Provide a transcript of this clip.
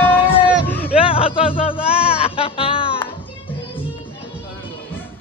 ଏ, ହସ, ହସ, ହସ।